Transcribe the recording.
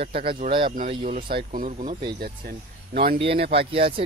টাকা জোড়ায় আপনারা ইয়েলো সাইড কনুরগুলো পেয়ে যাচ্ছেন। নন ডিএনএ পাখি আছে।